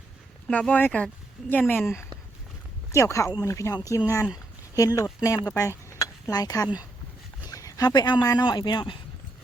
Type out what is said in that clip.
บ่าวบอยกับยันแมน เกี่ยวเข่ามันนี่พี่น้องทีมงาน เห็นรถแนมกันไปหลายคัน เฮาไปเอามาหน่อยพี่น้อง